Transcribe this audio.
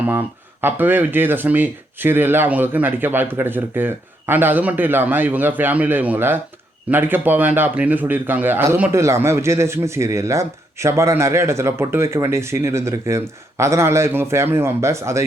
அப்போவே விஜயதசமி சீரியலில் அவங்களுக்கு நடிக்க வாய்ப்பு கிடைச்சிருக்கு. அண்ட் அது மட்டும் இல்லாமல் இவங்க ஃபேமிலியில் இவங்கள நடிக்க போக வேண்டாம் அப்படின்னு சொல்லியிருக்காங்க. அது மட்டும் இல்லாமல் விஜயதசமி சீரியலில் ஷபானா நிறைய இடத்துல பொட்டு வைக்க வேண்டிய சீன் இருந்திருக்கு. அதனால் இவங்க ஃபேமிலி மெம்பர்ஸ் அதை